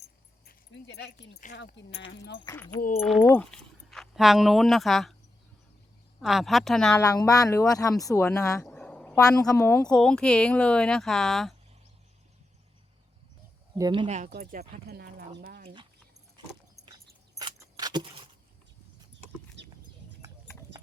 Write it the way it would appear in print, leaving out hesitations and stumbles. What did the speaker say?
ถึงจะได้กินข้าวกินน้ำเนาะโอ้โห ทางโน้นนะคะ พัฒนาหลังบ้านหรือว่าทำสวนนะคะ ควันขโมงโค้งเคงเลยนะคะ เดี๋ยวแม่ดาก็จะพัฒนาหลังบ้าน